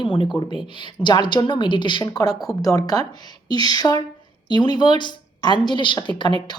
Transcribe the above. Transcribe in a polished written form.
মনে করবে। যার জন্য মেডিটেশন করা খুব দরকার। ঈশ্বর, ইউনিভার্স, অ্যাঞ্জেলের সাথে কানেক্ট।